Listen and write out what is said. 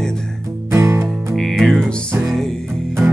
You say.